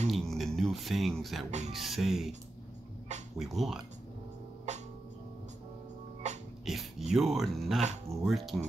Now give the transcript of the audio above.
The new things that we say we want. If you're not working